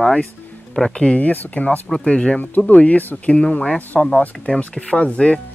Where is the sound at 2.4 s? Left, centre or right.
Left.